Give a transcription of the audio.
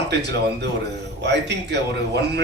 மாண்டேஜில் வந்து ஒரு I think ஒரு 1.